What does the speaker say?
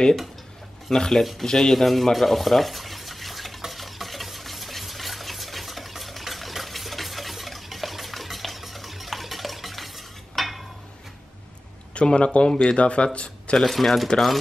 نخلط جيدا مرة أخرى. ثم نقوم بإضافة 300 غرام.